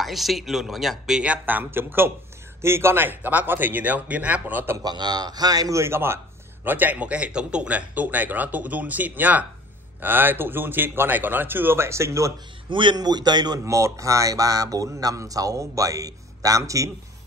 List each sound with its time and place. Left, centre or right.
0.0 s a man's voice: centre; by 4.7 s right
4.7 s a man's voice: right
12.6 s a man's voice: right
12.9 s a man's voice: right
13.7 s speech: right